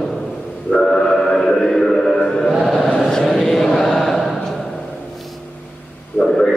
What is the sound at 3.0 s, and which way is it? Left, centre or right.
Chant, centre.